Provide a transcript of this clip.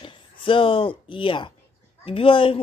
So yeah, if you guys